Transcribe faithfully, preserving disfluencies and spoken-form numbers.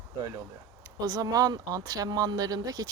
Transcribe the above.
Böyle oluyor. O zaman antrenmanlarında hiç